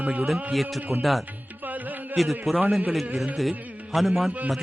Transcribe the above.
பெருமையுடன் ஏற்றுக்கொண்டார். இது புராணங்களில் இருந்து ஹனுமான்.